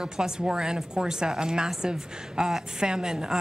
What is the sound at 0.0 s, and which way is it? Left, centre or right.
A woman's voice, centre.